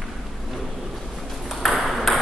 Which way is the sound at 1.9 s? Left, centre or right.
Centre.